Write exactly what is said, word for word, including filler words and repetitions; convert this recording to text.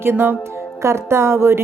കർത്താവ്.